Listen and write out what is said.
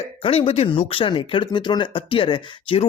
ઘણી બધી નુકસાની ખેડૂત મિત્રોને અત્યારે જીરું.